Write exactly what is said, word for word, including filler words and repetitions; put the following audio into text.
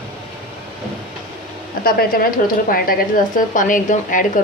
आता आपण याच्यामध्ये थोडं थोडं पाणी टाकायचं, जास्त पाणी एकदम ॲड करू.